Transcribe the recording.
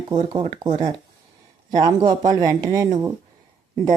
కోరిక ఒకటి కోరారు. రామ్ గోపాల్ వెంటనే నువ్వు.